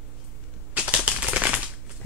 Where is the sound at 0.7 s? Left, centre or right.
Centre.